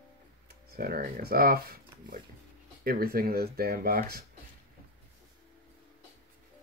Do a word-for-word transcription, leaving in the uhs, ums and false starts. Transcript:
Centering is off, like everything in this damn box.